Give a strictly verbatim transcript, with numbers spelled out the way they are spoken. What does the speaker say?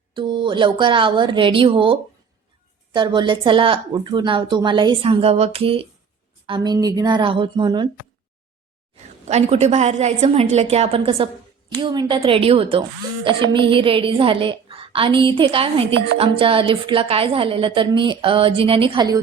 तू लवकर आवर, रेडी हो. तर बोलले चला उठून तुम्हालाही सांगावं की आम्ही निघणार आहोत म्हणून. आणि कुठे बाहेर जायचं म्हटलं की आपण कसं यू मिनटात रेडी होतो, तशी मीही रेडी झाले. आणि इथे काय माहिती आमच्या लिफ्टला काय झालेलं, तर मी जिन्याने खाली.